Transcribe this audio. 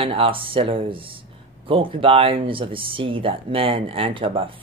Are sailors, concubines of the sea that men enter by.